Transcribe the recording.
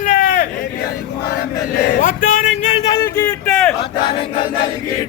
വാഗ്ദാനങ്ങൾ നൽകിയിട്ട്.